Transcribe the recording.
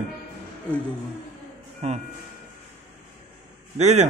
এই দেখুন। দেখেছেন?